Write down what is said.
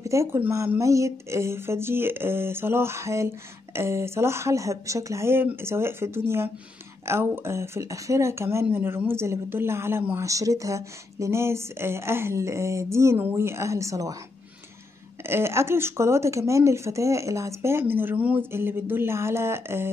بتاكل مع الميت، فدي صلاح حالها بشكل عام سواء في الدنيا أو في الآخرة. كمان من الرموز اللي بتدل على معاشرتها لناس أهل دين وأهل صلاح. أكل الشوكولاتة كمان للفتاة العزباء من الرموز اللي بتدل على.